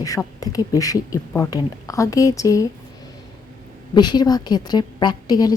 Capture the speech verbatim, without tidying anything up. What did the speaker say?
সব থেকে বেশি ইম্পর্ট্যান্ট। আগে যে বেশিরভাগ ক্ষেত্রে প্র্যাকটিক্যালি।